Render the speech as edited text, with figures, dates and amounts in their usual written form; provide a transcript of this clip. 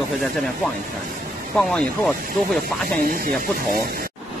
会在这边逛一圈，逛逛以后都会发现一些不同。